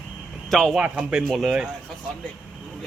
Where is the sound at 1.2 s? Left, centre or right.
Centre.